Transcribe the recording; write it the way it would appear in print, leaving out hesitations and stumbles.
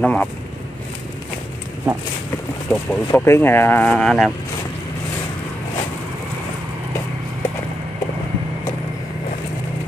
Nó mập. Nó chuột bự có ký nha anh em.